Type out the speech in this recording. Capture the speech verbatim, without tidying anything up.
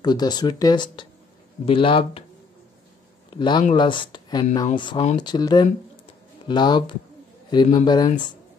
To the sweetest, beloved, long lost and now found children, love, remembrance.